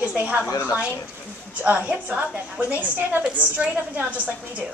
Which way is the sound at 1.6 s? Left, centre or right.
Right.